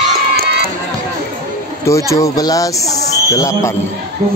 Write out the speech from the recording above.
17-8.